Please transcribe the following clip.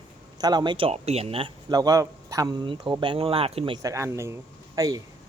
ถ้าเราไม่เจาะเปลี่ยนนะ เราก็ทำ power bank ลากขึ้นมาอีกสักอันหนึ่งเอ้ย